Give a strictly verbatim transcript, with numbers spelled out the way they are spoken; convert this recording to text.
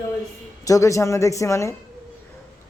চোখের সামনে দেখছি মানে?